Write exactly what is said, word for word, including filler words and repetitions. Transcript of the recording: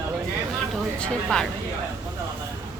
এটা হচ্ছে পাড়।